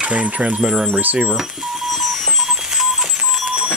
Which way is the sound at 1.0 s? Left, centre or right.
Right.